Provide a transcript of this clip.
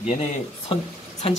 얘네 산지.